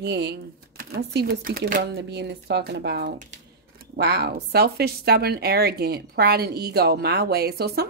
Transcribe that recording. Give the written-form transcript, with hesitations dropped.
Being. Let's see what Speak Your World into Being is talking about. Wow. Selfish, stubborn, arrogant, pride and ego, my way. So some